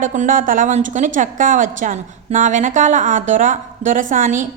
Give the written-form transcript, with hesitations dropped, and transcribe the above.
మాట్లాడకుండా తలవంచుకుని చక్కా వచ్చాను. నా వెనకాల ఆ దొర, దొరసాని.